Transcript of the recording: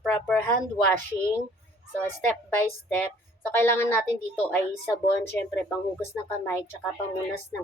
Proper hand washing. So, step by step. So, kailangan natin dito ay sabon, syempre, panghugas ng kamay, tsaka pamunas ng